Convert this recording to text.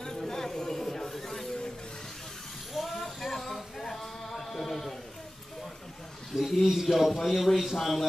Take it easy, Joe. Plenty of race time left.